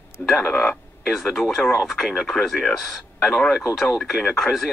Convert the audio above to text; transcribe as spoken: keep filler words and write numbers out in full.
Danae is the daughter of King Acrisius. An oracle told King Acrisius